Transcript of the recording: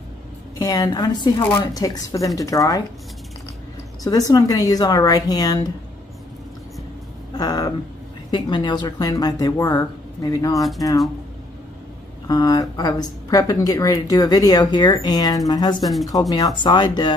And I'm going to see how long it takes for them to dry. So this one I'm going to use on my right hand. I think my nails are clean. They were, maybe not now. I was prepping and getting ready to do a video here, and my husband called me outside to